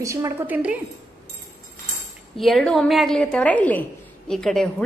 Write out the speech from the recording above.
ಬಿಸಿ ಮಾಡ್ಕೋತೀನಿ ರೀ. ಎರಡು ಒಮ್ಮೆ ಆಗ್ಲಿಕತ್ತವ್ರ ಇಲ್ಲಿ. ಈ ಕಡೆ.